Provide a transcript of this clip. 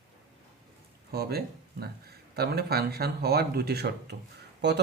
হবে না। তার মানে ফাংশন হওয়ার দুটি শর্ত। প্রথম।